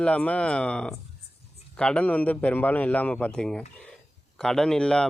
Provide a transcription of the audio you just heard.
இல்லாமல் கடன் வந்து பெரும்பாலும் இல்லாமல் பார்த்துக்குங்க. கடன் இல்லை.